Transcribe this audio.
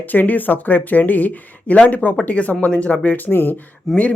చేయండి, సబ్స్క్రైబ్ చేయండి. ఇలాంటి ప్రాపర్టీకి సంబంధించిన అప్డేట్స్ని మీరు.